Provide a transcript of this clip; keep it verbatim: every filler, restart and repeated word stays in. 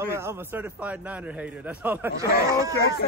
I'm a, I'm a certified Niner hater. That's all I say. Okay.